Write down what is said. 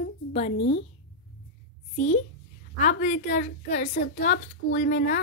बनी सी। आप ये कर सकते हो, आप स्कूल में ना।